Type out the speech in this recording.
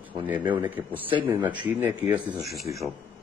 On je imel neke posebne načine, ki jaz nisem še slišal.